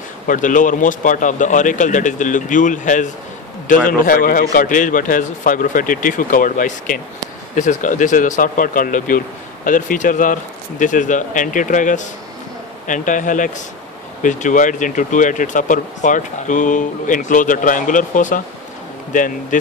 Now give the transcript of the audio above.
But the lowermost part of the auricle, that is the lobule, doesn't have cartilage but has fibrofatty tissue covered by skin. This is a soft part called lobule. Other features are, this is the antitragus, antihelix, which divides into two at its upper part to enclose the triangular fossa. Then this